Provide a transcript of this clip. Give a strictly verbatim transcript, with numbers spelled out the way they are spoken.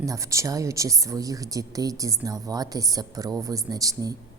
Навчаючи своїх дітей дізнаватися про визначні.